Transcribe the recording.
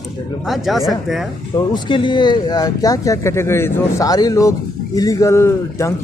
हाँ, जा सकते हैं। तो उसके लिए क्या क्या कैटेगरी जो सारे लोग इलीगल डंकी।